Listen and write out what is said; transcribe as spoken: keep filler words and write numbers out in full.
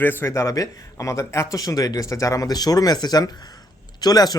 Dress হয়ে দাঁড়াবে আমাদের এত সুন্দর এই ড্রেসটা। যারা আমাদের শোরুমে আসতে চান, চলে আসুন।